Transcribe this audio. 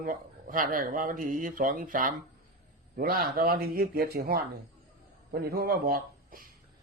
คาดไว้ว่าวันที่ 22 23 ตุลาแต่วันที่ 27สิฮอดนี่ เพิ่นสิโทรมาบอก